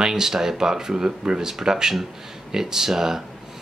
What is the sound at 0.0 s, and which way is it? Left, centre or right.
Speech, centre.